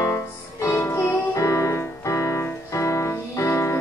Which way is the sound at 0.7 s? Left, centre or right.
Left.